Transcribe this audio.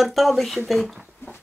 Верталися та й.